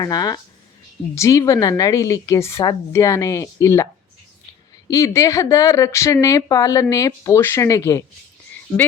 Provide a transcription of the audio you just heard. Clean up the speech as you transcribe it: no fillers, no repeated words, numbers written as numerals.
ಜೀವನ ನಡೀಲಿಕ್ಕೆ ಸಾಧ್ಯನೇ ಇಲ್ಲ. ಈ ದೇಹದ ರಕ್ಷಣೆ, ಪಾಲನೆ, ಪೋಷಣೆಗೆ.